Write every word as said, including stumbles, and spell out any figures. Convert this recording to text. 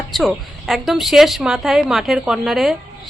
একদম শেষ মাথায় মাঠের কর্নারে।